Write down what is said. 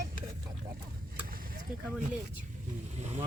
আজকে খাবো লেজ। আমার।